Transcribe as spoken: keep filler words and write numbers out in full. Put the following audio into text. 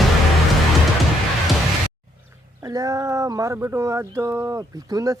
અલ્યા, મારો બેટો આજ તો પીધું નથી.